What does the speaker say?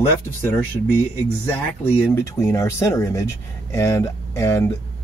Left of center should be exactly in between our center image and